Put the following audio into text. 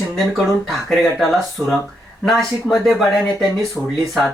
शिंदेकडून ठाकरे गटाला सुरंग. नाशिकमध्ये बड्या नेत्यांनी सोडली साथ.